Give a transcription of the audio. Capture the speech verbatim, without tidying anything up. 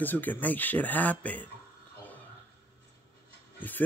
Who can make shit happen. You feel?